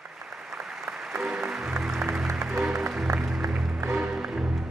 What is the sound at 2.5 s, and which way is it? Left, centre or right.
Music, centre.